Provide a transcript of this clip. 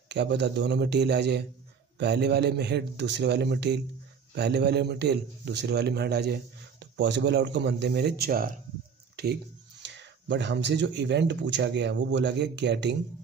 क्या पता दोनों में टेल आ जाए, पहले वाले में हेड दूसरे वाले में टेल, पहले वाले में टेल दूसरे वाले में हेड आ जाए। तो पॉसिबल आउटकम बनते हैं मेरे 4, ठीक। बट हमसे जो इवेंट पूछा गया वो बोला गया गेटिंग।